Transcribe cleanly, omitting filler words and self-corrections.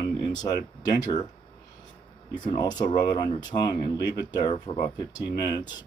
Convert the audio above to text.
Inside a denture, you can also rub it on your tongue and leave it there for about 15 minutes.